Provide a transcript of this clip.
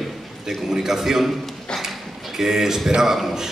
De comunicación que esperábamos.